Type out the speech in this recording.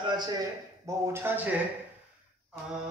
છે બહુ ઓછા છે.